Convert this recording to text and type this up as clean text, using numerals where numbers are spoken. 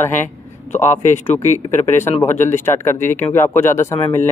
हैं तो आप फेज़ 2 की प्रिपरेशन बहुत जल्दी स्टार्ट कर दीजिए, क्योंकि आपको ज़्यादा समय मिलने।